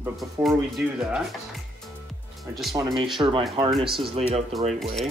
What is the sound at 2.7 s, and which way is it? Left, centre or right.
Speech, centre.